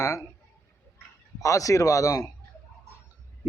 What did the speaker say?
ஆசீர்வாதம்.